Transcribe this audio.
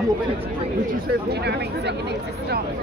Do you know what I mean? So you need to start.